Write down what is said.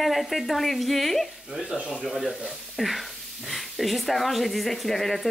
A la tête dans l'évier. Oui, ça change du radiateur. Juste avant, je disais qu'il avait la tête.